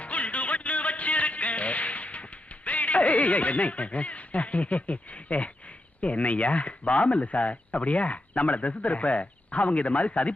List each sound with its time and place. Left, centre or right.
0.0 s music: left
6.0 s speech: left